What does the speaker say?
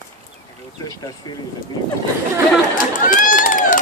אני רוצה שתעשי לי ילדים.